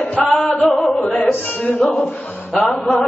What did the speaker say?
たドレスの甘。